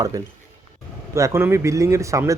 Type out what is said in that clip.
পারবেন। তো এখন আমি বিল্ডিংয়ের সামনে।